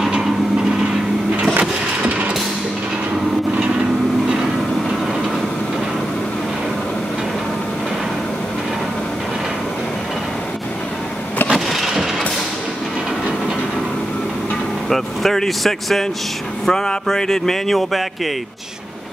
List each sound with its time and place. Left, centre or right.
1.6 s a sound: right
11.5 s vehicle: centre
14.9 s vehicle: centre
16.6 s speech: centre